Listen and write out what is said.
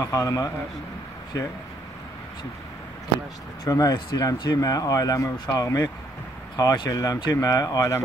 Xanıma kömək istəyirəm ki, mən ailəmi, uşağımı xahiş edirəm ki, mən ailəm.